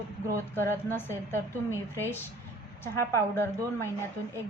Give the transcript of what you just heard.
Growth करत नसेल तर तुम्ही फ्रेश चहा पावडर 2 महिन्यातून एक.